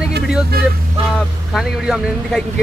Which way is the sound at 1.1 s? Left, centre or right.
Centre.